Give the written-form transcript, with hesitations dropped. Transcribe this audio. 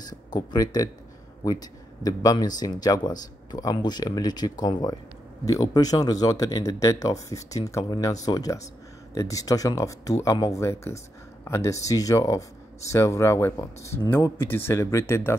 Cooperated with the Bamessing Jaguars to ambush a military convoy. The operation resulted in the death of 15 Cameroonian soldiers, the destruction of 2 armored vehicles, and the seizure of several weapons. No Pity celebrated that.